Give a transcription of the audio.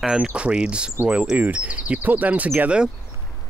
And Creed's Royal Oud. You put them together,